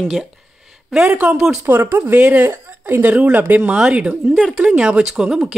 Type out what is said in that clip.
இங்கே வேறு காம்பவுண்ட்ஸ் போகிறப்ப வேறு இந்த ரூல் அப்படியே மாறிடும். இந்த இடத்துல ஞாபகம் வச்சுக்கோங்க, முக்கியம்.